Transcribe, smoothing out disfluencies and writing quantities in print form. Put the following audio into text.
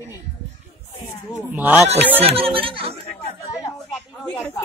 माँ कसम।